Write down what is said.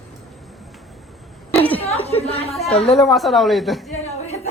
तळलेला मासा लावला इथं.